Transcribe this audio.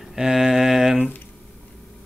And.